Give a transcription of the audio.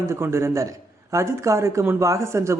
கொண்டிருந்தன. அஜித் காருக்கு முன்பாக சென்ற.